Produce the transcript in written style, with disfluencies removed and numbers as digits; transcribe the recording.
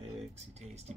Sexy, tasty.